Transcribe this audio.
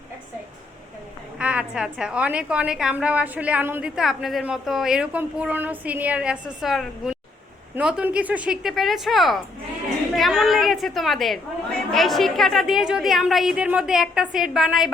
আচ্ছা আচ্ছা, অনেক অনেক আমরাও আসলে আনন্দিত আপনাদের মতো এরকম পুরনো সিনিয়র অ্যাসেসর। নতুন কিছু শিখতে পেরেছো? কেমন লেগেছে তোমাদের এই শিক্ষাটা দিয়ে? যদি আমরা ঈদের মধ্যে একটা সেট বানাই।